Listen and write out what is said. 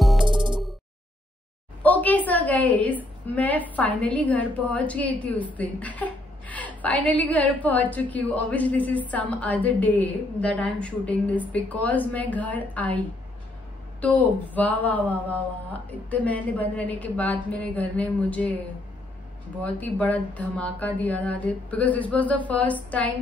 Okay so guys, मैं finally घर पहुंच गई थी उस दिन। फाइनली घर पहुंच चुकी हूँ। Obviously this is some other day that I am shooting this because मैं घर आई तो वाह वाह वाह वाह वाह, इतने महीने बंद रहने के बाद मेरे घर ने मुझे बहुत ही बड़ा धमाका दिया था, because this was the first time.